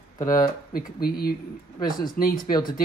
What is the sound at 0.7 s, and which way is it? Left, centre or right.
A woman's voice, left.